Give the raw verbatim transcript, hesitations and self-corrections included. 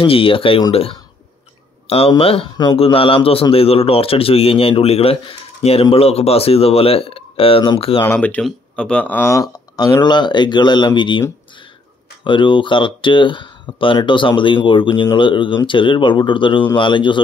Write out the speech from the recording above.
ചെയ്യുക കൈ കൊണ്ട്. ആകുമ്പോൾ നമുക്ക് നാലാമത്തെ ദിവസം ഇതുപോലെ ടോർച്ച് അടിച്ച് നോക്കി കഴിഞ്ഞാൽ അതിൻ്റെ ഉള്ളിൽ കൂടെ ഞരമ്പുകളൊക്കെ പാസ് ചെയ്ത പോലെ നമുക്ക് കാണാൻ പറ്റും. അപ്പോൾ ആ അങ്ങനെയുള്ള എഗ്ഗുകളെല്ലാം വിരിയും. ഒരു കറക്റ്റ് പതിനെട്ട് ദിവസം ആകുമ്പോഴത്തേക്കും കോഴിക്കുഞ്ഞുങ്ങൾ എടുക്കും. ചെറിയൊരു ബൾബ് ഇട്ട് കൊടുത്തൊരു നാലഞ്ച് ദിവസം.